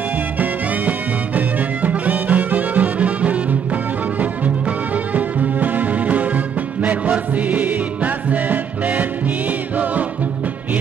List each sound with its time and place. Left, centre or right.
0.4 s music: right